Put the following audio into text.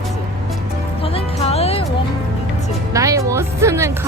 저는 가을 warm 니트. 나의 worst는.